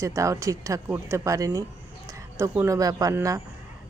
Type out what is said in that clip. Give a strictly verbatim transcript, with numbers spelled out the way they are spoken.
তাও ঠিকঠাক করতে পারিনি, তো কোনো ব্যাপার না।